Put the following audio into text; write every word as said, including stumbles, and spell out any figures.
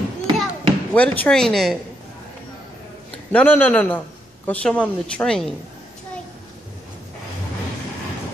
No. Where the train at? No, no, no, no, no. Go show mom the train. Train.